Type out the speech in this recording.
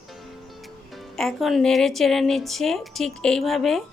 এখন নেড়ে চেড়ে নিচ্ছে ঠিক এইভাবে।